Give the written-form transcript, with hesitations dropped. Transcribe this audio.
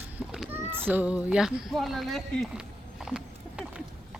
So yeah.